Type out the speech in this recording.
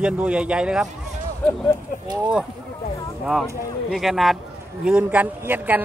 เพียนตัวใหญ่ๆ เลยครับ โอ้ น้อง นี่ขนาดยืนกันเอียดกัน